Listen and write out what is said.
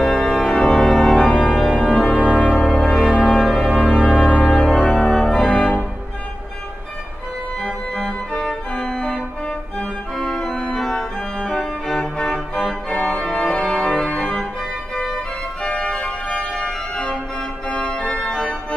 (no speech)